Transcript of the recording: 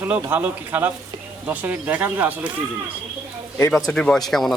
আসলে ভালো কি খারাপ দর্শক দেখান যে আসলে কি জিনিস। এই বাচ্চাটির বয়স কেমন?